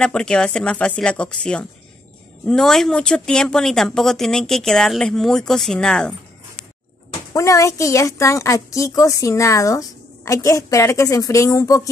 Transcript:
Porque va a ser más fácil la cocción. No es mucho tiempo ni tampoco tienen que quedarles muy cocinado. Una vez que ya están aquí cocinados, hay que esperar que se enfríen un poquito.